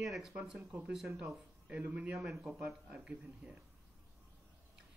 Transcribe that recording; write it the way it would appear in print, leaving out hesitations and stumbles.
Expansion coefficient of aluminum and copper are given here.